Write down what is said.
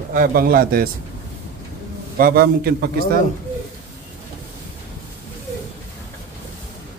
Bangladesh. Baba mungkin Pakistan.